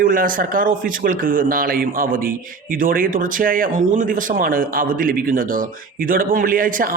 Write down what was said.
ഉള്ള സർക്കാർ ഓഫീസുകൾക്ക് നാളെയും അവധി. ഇതോടെ തുടർച്ചയായ 3 ദിവസമാണ് അവധി ലഭിക്കുന്നത്. ഇതോടൊപ്പം വെള്ളിയാഴ്ച.